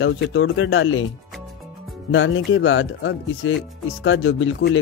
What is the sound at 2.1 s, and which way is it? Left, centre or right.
Speech, left.